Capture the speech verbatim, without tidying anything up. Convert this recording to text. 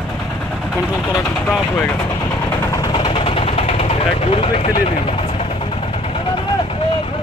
Control করা খুব tough হয়ে গেছে। এক গরুতে খেলিয়ে নিয়ে যাচ্ছে।